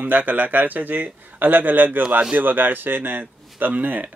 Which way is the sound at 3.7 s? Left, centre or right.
Right.